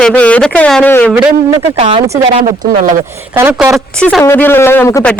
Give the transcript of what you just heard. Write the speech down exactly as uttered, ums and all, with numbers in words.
ഇപ്പൊ ഏതൊക്കെ ഞാൻ എവിടെ നിന്നൊക്കെ കാണിച്ചു തരാൻ പറ്റും എന്നുള്ളത്. കാരണം കുറച്ച് സംഗതികളുള്ളത് നമുക്ക് പെട്ടെന്ന്.